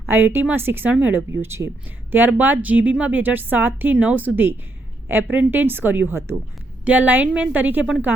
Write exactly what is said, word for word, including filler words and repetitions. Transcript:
આઈટીમાં શિક્ષણ મેળવ્યું છે. ત્યારબાદ જીબીમાં બે હજાર સાતથી નવ સુધી એપ્રેન્ટિસ કર્યું હતું. ત્યાં લાઇનમેન તરીકે પણ કામ.